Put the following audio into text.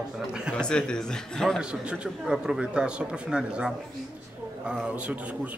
Né? Com certeza. Johnison, deixa eu te aproveitar só para finalizar o seu discurso.